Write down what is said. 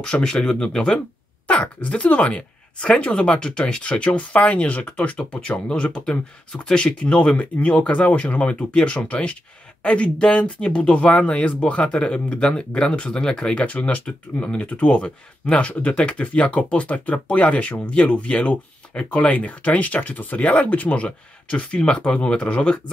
Przemyśleniu jednodniowym? Tak, zdecydowanie. Z chęcią zobaczę część trzecią. Fajnie, że ktoś to pociągnął, że po tym sukcesie kinowym nie okazało się, że mamy tu pierwszą część. Ewidentnie budowany jest bohater grany przez Daniela Craiga, czyli nasz no nie tytułowy, nasz detektyw jako postać, która pojawia się w wielu, wielu kolejnych częściach, czy to serialach być może, czy w filmach pełnometrażowych.